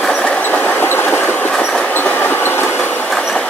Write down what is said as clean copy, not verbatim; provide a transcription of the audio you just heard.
(no speech)